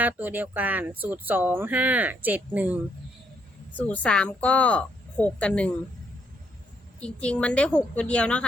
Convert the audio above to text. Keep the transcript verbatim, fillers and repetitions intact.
ตัวเดียวกัน สูตรสองห้าเจ็ดหนึ่ง สูตรสามก็หกกับหนึ่ง จริงๆ มันได้หกตัวเดียวนะคะ